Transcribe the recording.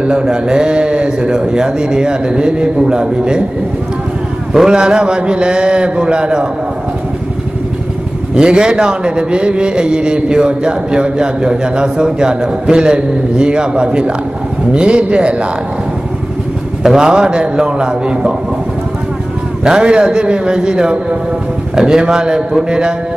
လောက်တာလဲဆိုတော့ ရာသီတွေကတပြေးပြေးပူလာပြီလေ။ ပူလာတော့ဘာဖြစ်လဲ။ ပူလာတော့ ရေခဲတောင်နဲ့တပြေးပြေးအည်တွေပျော်ကြပျော်ကြပျော်ကြ နောက်ဆုံးကြတော့ ပင်လယ်ရေကဘာဖြစ်လာ မြင့်တက်လာတယ်။ တဘာဝတဲ့လွန်လာပြီပေါ့။ နောက်ပြီးတော့ သစ်ပင်မရှိတော့ အပြင်မှာလည်းပူနေတယ်။